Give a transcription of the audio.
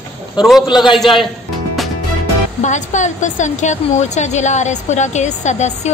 रोक लगाई जाए। भाजपा अल्पसंख्यक मोर्चा जिला आरएसपुरा के सदस्यों।